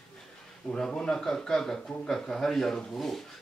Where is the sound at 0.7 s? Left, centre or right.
Centre.